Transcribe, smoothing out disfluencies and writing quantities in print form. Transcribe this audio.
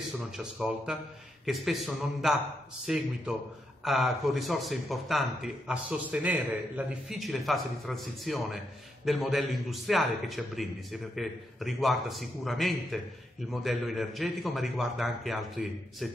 Non ci ascolta, che spesso non dà seguito con risorse importanti a sostenere la difficile fase di transizione del modello industriale che c'è a Brindisi, perché riguarda sicuramente il modello energetico, ma riguarda anche altri settori.